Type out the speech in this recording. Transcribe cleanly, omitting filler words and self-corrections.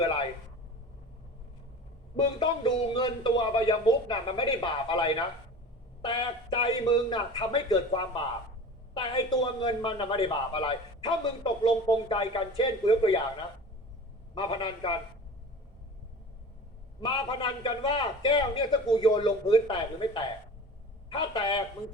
อะไร มึงต้องดูเงินตัวอบายมุขน่ะมันไม่ได้บาปอะไรนะ แต่ใจมึงน่ะทำให้เกิดความบาป แต่ไอตัวเงินมันน่ะไม่ได้บาปอะไร ถ้ามึงตกลงปรงใจกันเช่นกูยกตัวอย่างนะ มาพนันกัน มาพนันกันว่าแก้วเนี่ยถ้ากูโยนลงพื้นแตกหรือไม่แตก ถ้าแตกมึง